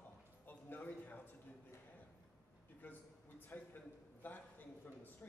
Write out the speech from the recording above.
Of knowing how to do big hair. Because we've taken that thing from the street.